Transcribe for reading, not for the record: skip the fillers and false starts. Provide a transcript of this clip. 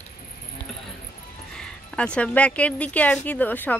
আচ্ছা, ব্যাকের দিকে আর কি সব।